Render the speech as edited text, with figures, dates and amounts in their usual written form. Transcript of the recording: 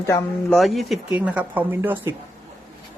จำ120 กิกนะครับ พร้อม Windows 10